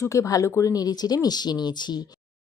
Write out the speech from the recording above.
ভালো করে নেড়ে চেড়ে মিশিয়ে নিয়েছি।